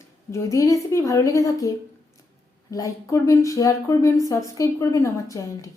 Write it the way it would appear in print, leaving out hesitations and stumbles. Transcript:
যদি এই রেসিপি ভালো লেগে থাকে লাইক করবেন, শেয়ার করবেন, সাবস্ক্রাইব করবেন আমার চ্যানেলটিকে।